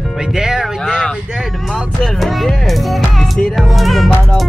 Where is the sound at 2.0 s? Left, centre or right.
Centre.